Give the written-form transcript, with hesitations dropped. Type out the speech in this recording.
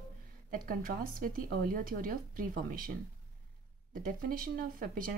that contrasts with the earlier theory of preformation. The definition of epigenetic